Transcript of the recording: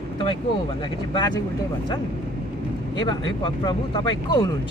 तपाईँ को हो भन्दाखेरि चाहिँ बाजे उल्टै भन्छन्, हे प्रभु तपाईँ को हुनुहुन्छ?